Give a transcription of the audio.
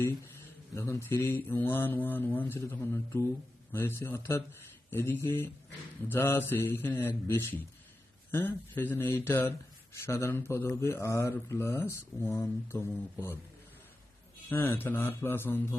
যখন 3 1 1 1 ছিল, তখন টু হয়েছে। অর্থাৎ এদিকে যা আছে, এখানে এক বেশি। হ্যাঁ, সেই জন্য এইটার সাধারণ পদ হবে আর প্লাস ওয়ানতম পদ। হ্যাঁ, তাহলে আর প্লাস ওয়ান।